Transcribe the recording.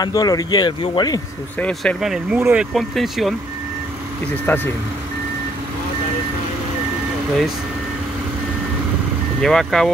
A la orilla del río Gualí. Si ustedes observan el muro de contención que se está haciendo. Entonces se lleva a cabo.